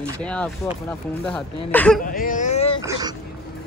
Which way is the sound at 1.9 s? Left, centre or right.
Left.